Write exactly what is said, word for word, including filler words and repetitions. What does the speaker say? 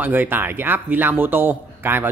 Mọi người tải cái app Villa Moto cài vào.